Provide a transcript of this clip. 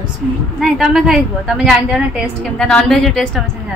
ନାଇଁ, ତମେ ଖାଇବ, ତମେ ଜାଣିଦିଅ ନା ଟେଷ୍ଟ କେମିତି, non veg test ତମେ।